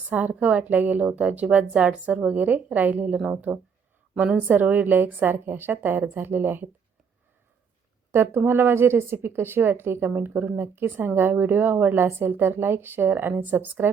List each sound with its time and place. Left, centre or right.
0.1 s a woman's voice: right
8.1 s speech: right